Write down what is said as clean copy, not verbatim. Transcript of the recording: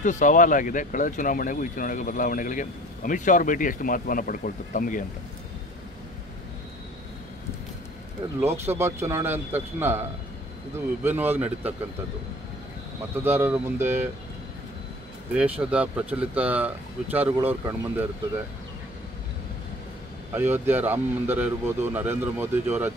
ಎಷ್ಟು ಸವಾಲಾಗಿದೆ ಕಳೆದ ಚುನಾವಣೆಗೂ ಈ ಚುನಾವಣೆಗೂ ಬದಲಾವಣೆಗಳಿಗೆ ಅಮಿತ್ ಶಾ ಅವರ ಭೇಟಿ ಎಷ್ಟು ಮಹತ್ವವನ್ನು ಪಡ್ಕೊಳ್ತದೆ ತಮಗೆ ಅಂತ? ಲೋಕಸಭಾ ಚುನಾವಣೆ ಅಂದ ತಕ್ಷಣ ಇದು ವಿಭಿನ್ನವಾಗಿ ನಡೀತಕ್ಕಂಥದ್ದು. ಮತದಾರರ ಮುಂದೆ ದೇಶದ ಪ್ರಚಲಿತ ವಿಚಾರಗಳು ಅವ್ರ ಕಣ್ಮುಂದೆ ಇರ್ತದೆ. ಅಯೋಧ್ಯೆ ರಾಮ ಮಂದಿರ ಇರ್ಬೋದು, ನರೇಂದ್ರ ಮೋದಿಜಿಯವರ.